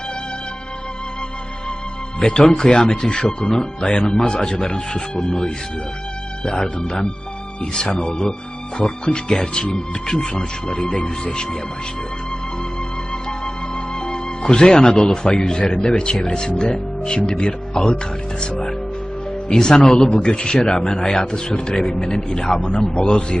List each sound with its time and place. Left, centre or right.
2.1 s a man's voice: left
10.9 s speech: left
14.0 s a man's voice: left
17.7 s speech: centre
19.5 s a man's voice: centre